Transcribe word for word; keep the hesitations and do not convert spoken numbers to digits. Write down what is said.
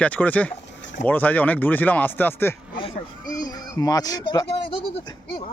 Catch করেছে বড় সাইজে। অনেক দূরে ছিলাম, আস্তে আস্তে মাছ।